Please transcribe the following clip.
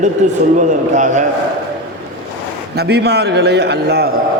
எடுத்து சொல்வதற்காக நபிமார்களை அல்லாஹ்.